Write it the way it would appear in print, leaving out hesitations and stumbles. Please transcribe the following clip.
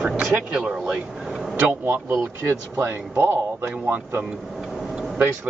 Particularly don't want little kids playing ball. They want them basically.